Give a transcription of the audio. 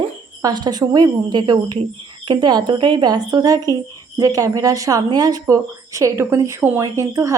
5টার সময় ঘুম থেকে উঠি, কিন্তু এতটাই ব্যস্ত থাকি যে ক্যামেরার সামনে আসবো সেইটুকুনি সময় কিন্তু।